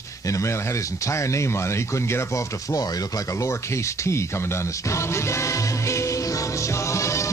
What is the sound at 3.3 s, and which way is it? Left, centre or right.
Music, left.